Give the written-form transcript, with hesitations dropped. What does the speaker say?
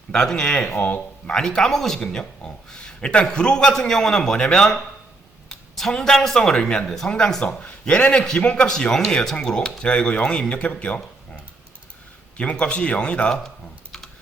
나중에 많이 까먹으시거든요. 일단 grow 같은 경우는 뭐냐면 성장성을 의미한대. 성장성. 얘네는 기본값이 0이에요. 참고로 제가 이거 0이 입력해 볼게요. 기본값이 0이다.